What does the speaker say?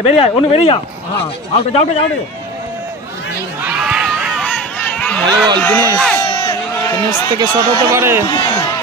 বেরিয়ে আয়, অনু বেরিয়ে যাও। হ্যাঁ, আউটে যাও, আউটে যাও। ভালো বল দীনেশ, দীনেশ থেকে শট হতে পারে।